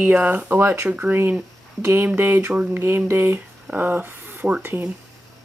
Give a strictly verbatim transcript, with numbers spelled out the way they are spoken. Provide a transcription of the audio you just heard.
The uh, electric green Game Day, Jordan Game Day, uh, fourteen.